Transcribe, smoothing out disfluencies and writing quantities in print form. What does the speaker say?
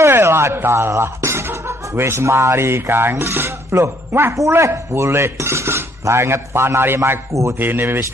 Ladalah. Wis mari, Kang. Loh, wah pulih, pulih. Banget panarimaku dene wis.